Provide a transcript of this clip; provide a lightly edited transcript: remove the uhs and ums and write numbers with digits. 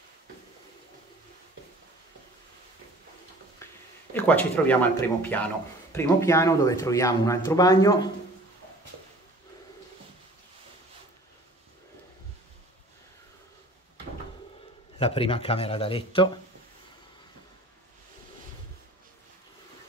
E qua ci troviamo al primo piano. Primo piano dove troviamo un altro bagno. La prima camera da letto.